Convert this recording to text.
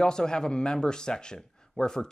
We also have a member section where for